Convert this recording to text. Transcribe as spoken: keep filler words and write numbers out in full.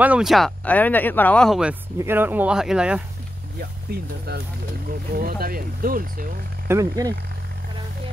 Bueno, mucha, allá viene a ir para abajo, pues. Yo quiero ver cómo vas a ir allá. Ya, pinto está el, el coco, está bien dulce, ¿oh? ¿Quiere?